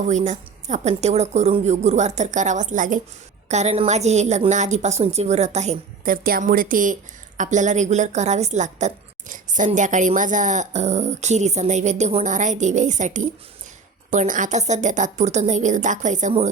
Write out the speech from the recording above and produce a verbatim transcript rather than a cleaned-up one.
होईना आपण तेवढं करून घेऊ. गुरुवार तर करावाच लागेल, कारण माझे हे लग्न आधीपासूनचे व्रत आहे, तर त्यामुळे ते आपल्याला रेग्युलर करावेच लागतात. संध्याकाळी माझा खिरीचा नैवेद्य होणार आहे देवीसाठी, पण आता सध्या तात्पुरतं नैवेद्य दाखवायचा म्हणून.